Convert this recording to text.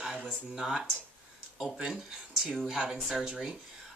I was not open to having surgery.